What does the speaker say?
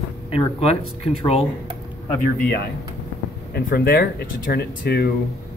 And request control of your VI. And from there, it should turn it to